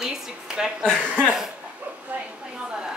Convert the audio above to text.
Least expect it. Clean all that up.